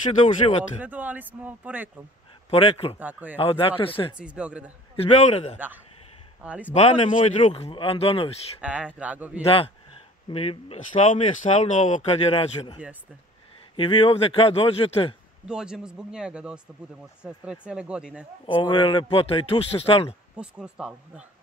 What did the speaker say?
Da uživate. U Beogradu, ali smo poreklom. Poreklom? Tako je. A odakle ste? Iz Beograda. Iz Beograda? Da. Ali smo Bane, moj drug Andonović. E, drago mi je. Da. Slao mi je stalno ovo kad je rađeno. Jeste. I vi ovde kad dođete? Dođemo zbog njega dosta, budemo sestre cele godine. Ovo je lepota. I tu ste stalno? Pa skoro stalno, da.